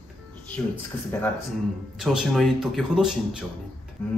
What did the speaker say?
勢い尽くすべからず。うん、調子のいい時ほど慎重にって。